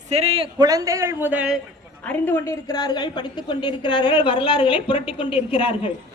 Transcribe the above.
சிறு குழந்தைகள் முதல் அறிந்து கொண்டிருக்கிறார்கள், படித்துக் கொண்டிருக்கிறார்கள், வரலாறுகளை புரட்டி கொண்டிருக்கிறார்கள்.